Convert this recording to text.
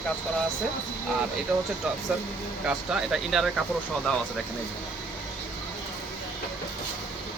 কাজ করা আছে। আর এটা হচ্ছে টপসের কাজটা, এটা ইনারের কাপড় সহ দেওয়া আছে, দেখেন এই যে।